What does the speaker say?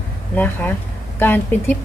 นะคะ การเป็นที่